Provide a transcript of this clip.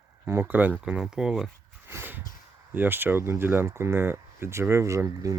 Мокренько на поле. Я ще одну ділянку не підживив, вже, блін.